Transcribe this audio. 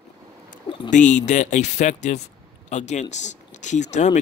be that effective against Keith Thurman.